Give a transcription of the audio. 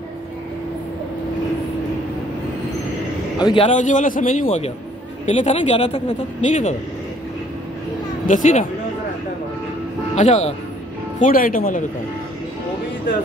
अभी 11 बजे वाला समय नहीं हुआ क्या? पहले था ना 11 तक रहता था, नहीं रहता था? 10 ही रहा। अच्छा, फूड आइटम वाला दुकान। वो भी।